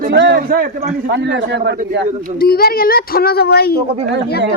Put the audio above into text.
পানী লৈ আছে একবাৰ। দুইবাৰ গেলো থন যাব।